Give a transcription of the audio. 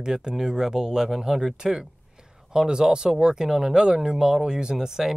Get the new Rebel 1100 too. Honda's also working on another new model using the same